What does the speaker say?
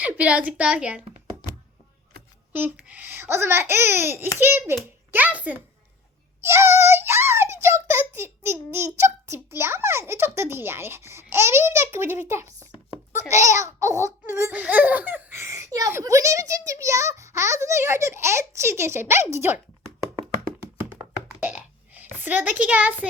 Birazcık daha gel. Hı. O zaman 3, 2, 1. Gelsin. Ya yani çok da tipli değil. Çok tipli ama çok da değil yani. Bir dakika burada bekler misin? Ya bu ne biçim tip ya? Hayatımda gördüğüm en çirkin şey. Ben gidiyorum. Sıradaki gelsin.